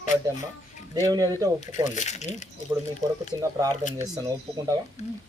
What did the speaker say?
కాబట్టి అమ్మ దేవుని ఎదుట ఒప్పుకోండి. ఇప్పుడు మీ కొరకు చిన్న ప్రార్థన చేస్తాను, ఒప్పుకుంటావా?